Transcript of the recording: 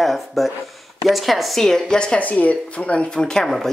But you guys can't see it. You guys can't see it from the camera, but